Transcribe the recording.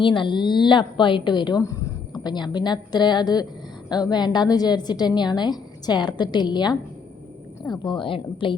നല്ല അപ്പമായിട്ട് വരും. അപ്പം ഞാൻ പിന്നെ അത്ര അത് വേണ്ടാന്ന് വിചാരിച്ചിട്ട് തന്നെയാണ് ചേർത്തിട്ടില്ല. അപ്പോൾ പ്ലേറ്റ്.